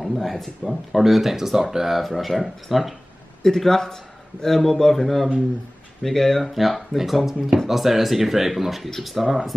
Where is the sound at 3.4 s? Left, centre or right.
Centre.